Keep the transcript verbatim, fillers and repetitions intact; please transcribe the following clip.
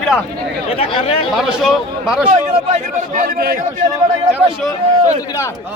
বারোশো বারোশো তেরোশো চোদ্দ।